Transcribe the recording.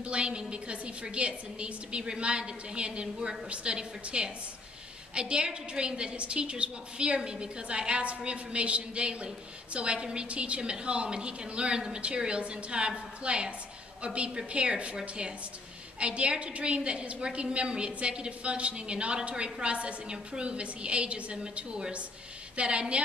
Blaming because he forgets and needs to be reminded to hand in work or study for tests. I dare to dream that his teachers won't fear me because I ask for information daily so I can reteach him at home and he can learn the materials in time for class or be prepared for a test. I dare to dream that his working memory, executive functioning, and auditory processing improve as he ages and matures. That I never